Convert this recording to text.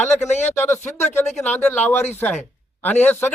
मालक नाही आहे. त्यानं सिद्ध केलं की नांदेड लावारीस आहे आणि हे सगळे.